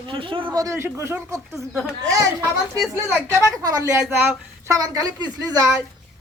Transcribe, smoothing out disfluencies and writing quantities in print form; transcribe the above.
শ্বশুর বাড়ি এসে গোসল করতেছি। এই সাবান পিছলে যায়, কেবাকে সাবান লিয়ে যাও, সাবান খালি পিছলে যায়।